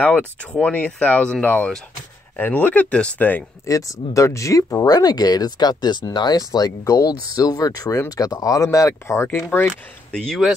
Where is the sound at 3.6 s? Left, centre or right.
Left.